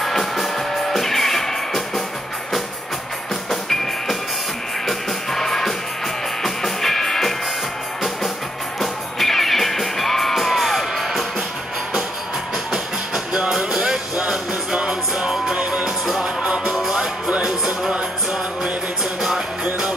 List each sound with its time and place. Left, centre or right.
0.0 s music: centre
3.6 s music: centre
8.7 s music: centre
12.7 s music: centre
17.4 s music: centre